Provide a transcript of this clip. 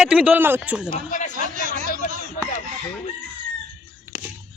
তুমি দোল মারো, চলে যাবো।